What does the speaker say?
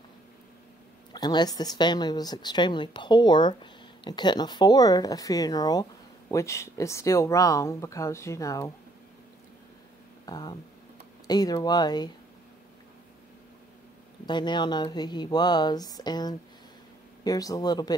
Unless this family was extremely poor and couldn't afford a funeral, which is still wrong because, you know, either way, they now know who he was. And here's a little bit.